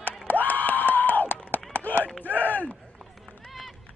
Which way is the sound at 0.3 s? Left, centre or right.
Left.